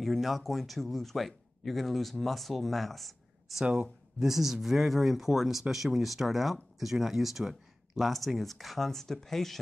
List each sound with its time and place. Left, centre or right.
0.0 s speech: centre
3.6 s speech: right
4.2 s speech: centre